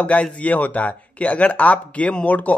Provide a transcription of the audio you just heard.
guys ये होता है कि अगर आप गेम मोड को